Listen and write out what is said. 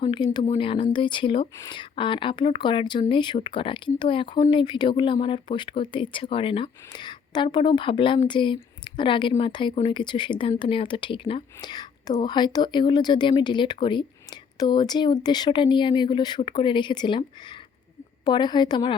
কিন্তু মনে আনন্দই ছিল আর আপলোড করার জন্যেই শ্যুট করা। কিন্তু এখন এই ভিডিওগুলো আমার আর পোস্ট করতে ইচ্ছা করে না। তারপরেও ভাবলাম যে রাগের মাথায় কোনো কিছু সিদ্ধান্ত নেওয়া তো ঠিক না। তো হয়তো এগুলো যদি আমি ডিলিট করি, তো যে উদ্দেশ্যটা নিয়ে আমি এগুলো শ্যুট করে রেখেছিলাম, পরে হয়তো আমার।